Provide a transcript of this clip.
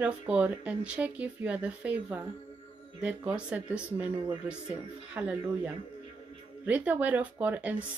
Of God and check if you are the favor that God said this man will receive. Hallelujah. Read the word of God and